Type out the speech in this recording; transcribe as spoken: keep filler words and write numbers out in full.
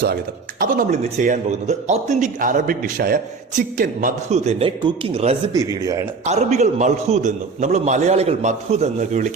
സ്വാഗതം. അപ്പൊ നമ്മൾ ഇന്ന് ചെയ്യാൻ പോകുന്നത് authentic Arabic ഡിഷായ chicken മദ്ഹൂദിന്റെ cooking recipe video ആണ്. അറബികൾ മൽഹൂദ് എന്നും നമ്മൾ മലയാളികൾ മദ്ഹൂദ് എന്നൊക്കെ വിളിക്കുന്ന.